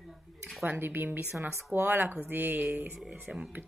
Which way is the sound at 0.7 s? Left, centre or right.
Right.